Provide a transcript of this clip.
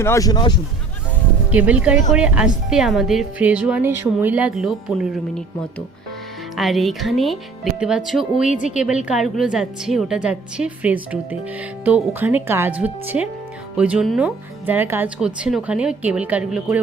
আসুন আসুন। কেবল কারে করে আসতে আমাদের ফ্রেজ ওয়ানে সময় লাগলো 15 মিনিট মতো। আর এইখানে দেখতে পাচ্ছ ওই যে কেবল কারগুলো যাচ্ছে, ওটা যাচ্ছে ফ্রেজ টুতে। তো ওখানে কাজ হচ্ছে, ওই জন্য যারা কাজ করছেন ওখানে ওই কেবল কারগুলো করে।